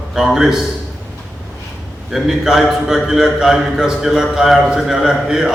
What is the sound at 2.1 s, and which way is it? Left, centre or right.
A man's voice, centre.